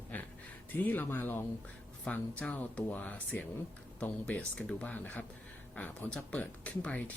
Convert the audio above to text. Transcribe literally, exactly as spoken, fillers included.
อ่ะทีนี้เรามาลองฟังเจ้าตัวเสียงตรงเบสกันดูบ้างนะครับอ่าผมจะเปิดขึ้นไป